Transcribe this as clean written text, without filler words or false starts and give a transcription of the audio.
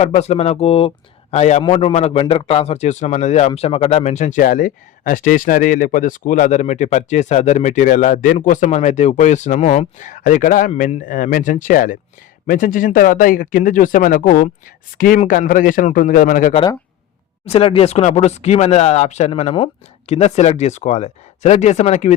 పర్పస్లో మనకు ఆ అమౌంట్ మనకు వెండర్కి ట్రాన్స్ఫర్ చేస్తున్నాం అనేది అంశం అక్కడ మెన్షన్ చేయాలి. స్టేషనరీ లేకపోతే school other material, purchase other material, దేనికోసం మనం అయితే ఉపయోగిస్తున్నామో అది ఇక్కడ మెన్షన్ చేయాలి. మెన్షన్ చేసిన తర్వాత ఇక కింద చూస్తే మనకు స్కీమ్ కన్ఫిగరేషన్ ఉంటుంది కదా. మనకు అక్కడ సెలెక్ట్ చేసుకున్నప్పుడు స్కీమ్ అనే ఆప్షన్ని మనము కింద సెలెక్ట్ చేసుకోవాలి. సెలెక్ట్ చేస్తే మనకి.